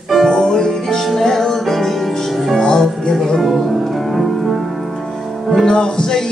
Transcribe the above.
אוי, ווי שנעל בין איך שוין אלט געווארן. נאך זע.